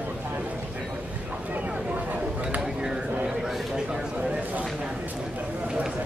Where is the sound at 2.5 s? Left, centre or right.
Centre.